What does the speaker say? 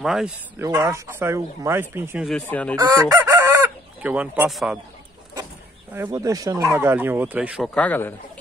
Mas eu acho que saiu mais pintinhos esse ano aí do que o ano passado. Aí eu vou deixando uma galinha ou outra aí chocar, galera.